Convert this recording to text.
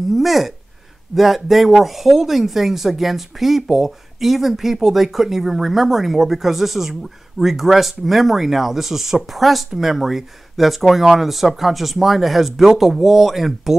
Admit that they were holding things against people, even people they couldn't even remember anymore, because this is regressed memory now. This is suppressed memory that's going on in the subconscious mind that has built a wall and